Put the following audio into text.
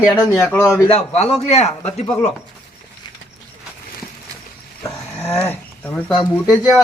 હેડો નીકળો હવે. એટલે ઉભા લો કે લ્યા, બત્તી પકડો. તમે તો આ બૂટે જેવા.